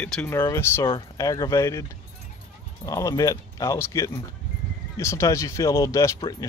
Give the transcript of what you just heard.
Get too nervous or aggravated. I'll admit I was getting, sometimes you feel a little desperate and you're